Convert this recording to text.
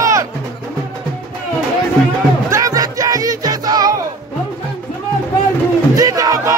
देवव्रत त्यागी जैसा हो। जिंदाबाद।